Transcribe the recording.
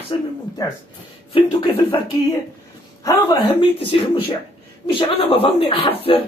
أحسن من ممتاز. فهمتوا كيف الفركية؟ هذا أهمية السيخ المشع. مش أنا بظلني أحفر.